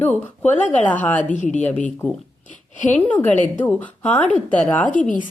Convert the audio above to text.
ಹೊಲಗಳ ಹಾದಿ ಹಿಡಿಯಬೇಕು. ಹೆಣ್ಣುಗಳೆದ್ದು ಹಾಡುತ್ತ ರಾಗಿ ಬೀಸ.